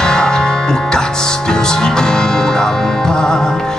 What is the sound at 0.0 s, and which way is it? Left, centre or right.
Music, centre.